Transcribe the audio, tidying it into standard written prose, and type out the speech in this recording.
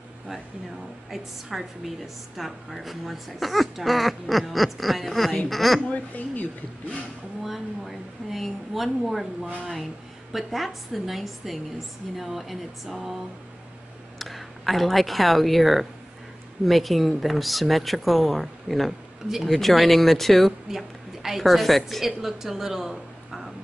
But, you know, it's hard for me to stop carving once I start, you know, it's kind of like One more thing you could do. One more thing, one more line. But that's the nice thing is, you know, and it's all, I like how you're making them symmetrical, or, you know, you're joining the two. Yeah. Perfect. It looked a little.